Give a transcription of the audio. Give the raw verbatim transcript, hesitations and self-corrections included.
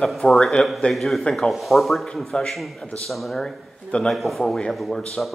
For uh, they do a thing called corporate confession at the seminary, the night before we have the Lord's Supper.